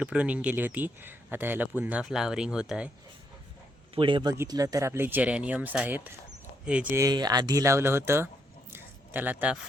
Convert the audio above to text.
Pruning केली होती, आता ह्याला पुन्हा फ्लावरिंग होत आहे. पुढे बघितलं तर आपले जेरॅनियम्स आहेत. हे जे आधी लावलं होतं त्याला आता.